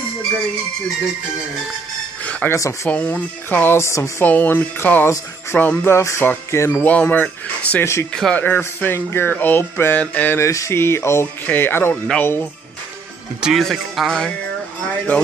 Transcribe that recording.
You're gonna eat the dictionary. I got some phone calls from the fucking Walmart saying she cut her finger open and is she okay? I don't know. Do you think I don't